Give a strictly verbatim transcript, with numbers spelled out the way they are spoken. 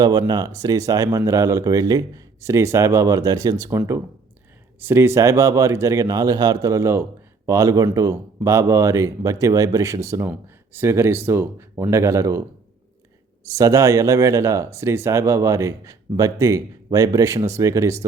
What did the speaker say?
ఉన్న శ్రీ సాయి మందిరాలకు వెళ్ళి శ్రీ సాయిబాబాను దర్శించుకుంటూ, శ్రీ సాయిబాబారికి జరిగే నాలుగు హారతులలో పాల్గొంటూ బాబావారి భక్తి వైబ్రేషన్స్ను స్వీకరిస్తూ ఉండగలరు. సదా ఎల్లవేళలా శ్రీ సాయిబాబావారి భక్తి వైబ్రేషన్ స్వీకరిస్తూ.